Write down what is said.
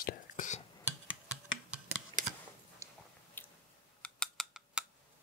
Sticks.